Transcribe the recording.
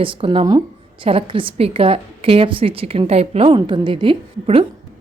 చేసుకుందాము. చాలా క్రిస్పీగా KFC chicken టైప్లో ఉంటుంది ఇది. ఇప్పుడు.